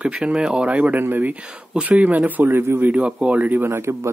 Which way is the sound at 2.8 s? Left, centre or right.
Right.